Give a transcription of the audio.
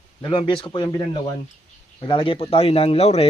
Dalawang beses ko po yung binanlawan. Maglalagay po tayo ng laurel.